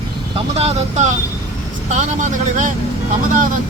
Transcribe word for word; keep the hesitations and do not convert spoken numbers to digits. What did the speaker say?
ತಮ್ಮದಾದಂಥ ಸ್ಥಾನಮಾನಗಳಿವೆ, ತಮ್ಮದಾದಂಥ.